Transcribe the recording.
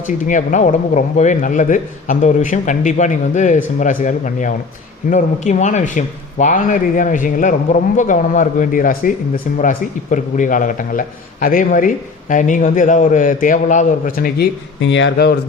குறைச்சிக்கிட்டீங்க அப்படின்னா உடம்புக்கு ரொம்பவே நல்லது. அந்த ஒரு விஷயம் கண்டிப்பாக நீங்கள் வந்து சிம்மராசிக்காரர்கள் பண்ணி ஆகணும். இன்னொரு முக்கியமான விஷயம், வாகன ரீதியான விஷயங்களில் ரொம்ப ரொம்ப கவனமாக இருக்க வேண்டிய ராசி இந்த சிம்மராசி இப்போ இருக்கக்கூடிய காலகட்டங்களில். அதே மாதிரி நீங்கள் வந்து ஏதாவது ஒரு தேவையில்லாத ஒரு பிரச்சனைக்கு நீங்கள் யாருக்காவது ஒரு